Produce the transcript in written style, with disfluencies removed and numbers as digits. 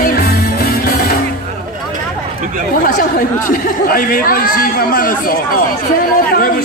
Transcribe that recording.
我好像回不去。来，没关系，慢慢的走哦。你回不。